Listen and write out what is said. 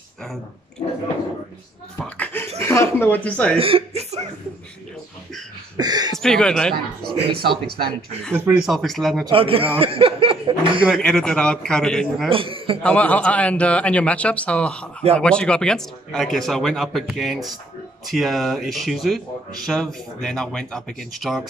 Fuck. I don't know what to say. It's pretty good, right? It's pretty self-explanatory. It's pretty self-explanatory. Okay. You know? I'm just gonna edit it out, cut it, you know? And your matchups? What did you go up against? Okay, so I went up against Tia Ishizu, Shiv, then I went up against Jocks.